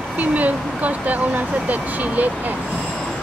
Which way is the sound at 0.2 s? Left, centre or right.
Right.